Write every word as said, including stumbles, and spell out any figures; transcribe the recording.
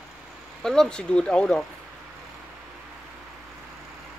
พัดลมสิดูดเอาดอก